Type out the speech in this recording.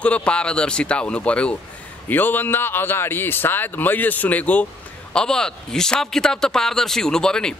कुरो पारदर्शिता हुनु पर्यो। योभन्दा अगाडि सायद मैले सुनेको, अब हिसाब किताब त पारदर्शी हुनु पर्यो नि।